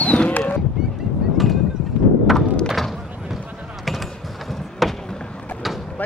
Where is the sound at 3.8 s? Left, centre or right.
Centre.